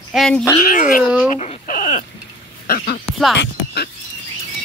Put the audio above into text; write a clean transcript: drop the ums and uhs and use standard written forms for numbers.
And you fly.